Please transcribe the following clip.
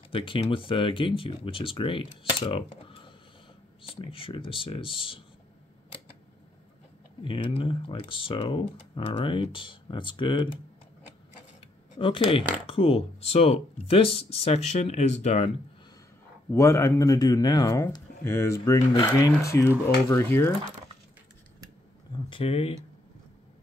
that came with the GameCube, which is great. So just make sure this is in like so. All right, that's good. Okay, cool. So this section is done. What I'm going to do now is bring the GameCube over here. Okay.